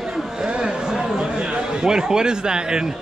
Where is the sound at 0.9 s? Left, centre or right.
Centre.